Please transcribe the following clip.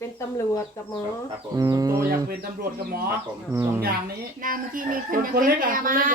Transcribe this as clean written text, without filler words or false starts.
เป็นตำรวจกับหมอ ครับผม โตอยากเป็นตำรวจกับหมอ ครับผม สองอย่างนี้ นางเมื่อกี้มี คน คนยังเป็น เล็กอะ พยาบาล